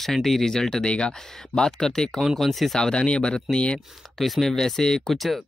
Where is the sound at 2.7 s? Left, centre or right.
Left.